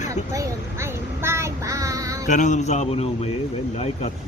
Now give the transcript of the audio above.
Atmayı unutmayın. Bye bye. Kanalımıza abone olmayı ve like atmayı.